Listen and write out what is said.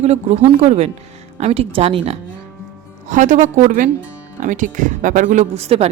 গ্রহণ করবেন আমি ঠিক জানি না, হয়তোবা করবেন, আমি ঠিক ব্যাপারগুলো বুঝতে পারি।